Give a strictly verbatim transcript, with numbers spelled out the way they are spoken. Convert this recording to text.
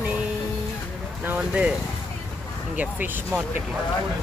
நான் வந்து இங்கே ஃபிஷ் மார்க்கெட்டில்.